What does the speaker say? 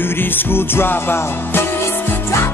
Beauty school dropout.